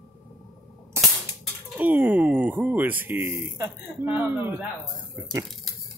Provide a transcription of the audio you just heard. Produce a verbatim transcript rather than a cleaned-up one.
Ooh, who is he? I don't know who that was.